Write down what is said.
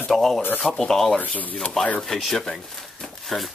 A dollar, a couple dollars, and you know, buy or pay shipping. Trying to